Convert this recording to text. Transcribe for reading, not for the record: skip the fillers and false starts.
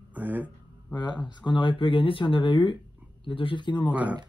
Ouais. Voilà, ce qu'on aurait pu gagner si on avait eu les deux chiffres qui nous manquaient. Voilà.